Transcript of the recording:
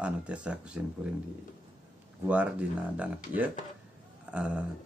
Anu tiasa ku sim kuring diguar dina danget ieu.